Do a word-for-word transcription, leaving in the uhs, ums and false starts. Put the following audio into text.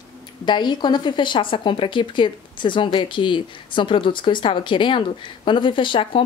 Daí, quando eu fui fechar essa compra aqui, porque vocês vão ver que são produtos que eu estava querendo, quando eu fui fechar a compra,